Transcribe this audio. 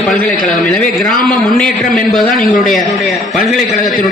பல்கலைக்கழகம். எனவே கிராம முன்னேற்றம் என்பதுதான் எங்களுடைய பல்கலைக்கழகத்தினுடைய.